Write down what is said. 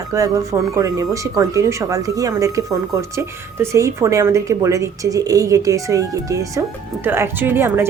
তাকেও একবার ফোন করে নেব। সে কন্টিনিউ সকাল থেকেই আমাদেরকে ফোন করছে। তো সেই ফোনে আমাদেরকে বলে দিচ্ছে যে এই গেটে এসো, এই গেটে এসো। তো অ্যাকচুয়ালি আমরা